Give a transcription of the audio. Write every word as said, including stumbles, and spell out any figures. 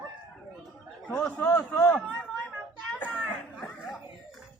โซโซโซ